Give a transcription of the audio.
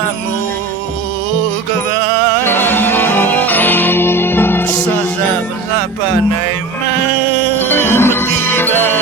ငိုကဘာ စစမလှပနိုင်မှန်းမသိပါ။